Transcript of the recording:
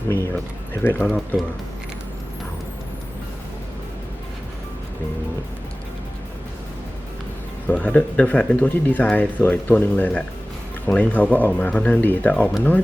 มีแบบเอฟเฟกต์รอบๆตัว นี่ สวยครับ The Flash เป็นตัวที่ดีไซน์สวยตัวหนึ่งเลยแหละ ของเล่นเขาก็ออกมาค่อนข้างดี แต่ออกมาน้อย